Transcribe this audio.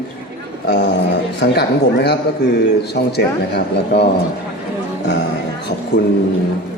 สังกัดของผมนะครับก็คือช่อง7นะครับ แล้วก็ ขอบคุณ